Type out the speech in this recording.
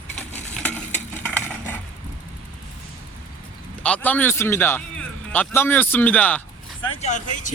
Atlamıyorsun bir daha. Atlamıyorsun bir daha. Sanki arkayı.